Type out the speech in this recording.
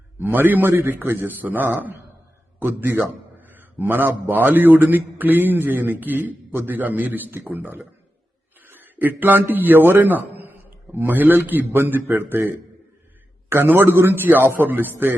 మరీ మరీ రిక్వెస్ట్ చేస్తున్నా, కొద్దిగా మన బాలీవుడ్ని క్లీన్ చేయనికి కొద్దిగా మీరు ఇస్టిక్ ఉండాలి. ఇట్లాంటి ఎవరైనా మహిళలకి ఇబ్బంది పెడితే, కన్వర్ట్ గురించి ఆఫర్లు ఇస్తే.